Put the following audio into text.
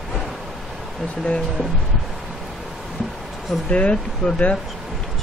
ऐसे लगेगा। Update product.